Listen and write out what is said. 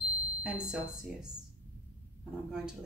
and Celsius. And I'm going to